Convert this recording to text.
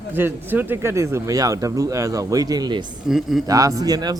ချို့ ticket တွေဆိုမရဘူး။ WL ဆို waiting list။ ဒါ CNF။